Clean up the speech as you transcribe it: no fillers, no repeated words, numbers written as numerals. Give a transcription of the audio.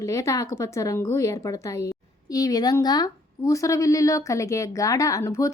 లేత ఆకుపచ్చ రంగు ఏర్పడతాయి. ఈ విధంగా ఊసరవెల్లిలో కలిగే గాఢ అనుభూతి.